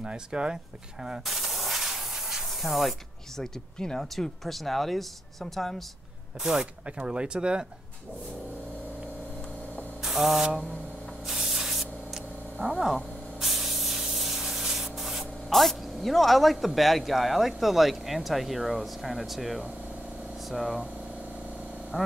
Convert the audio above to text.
Nice guy. Like kind of, it's kind of like he's like, you know, two personalities sometimes. I feel like I can relate to that. I don't know. I like the bad guy. I like the like anti-heroes kind of too. So I don't